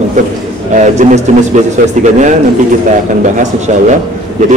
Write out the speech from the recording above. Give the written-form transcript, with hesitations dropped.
Untuk jenis-jenis beasiswa S3-nya nanti kita akan bahas insya Allah. Jadi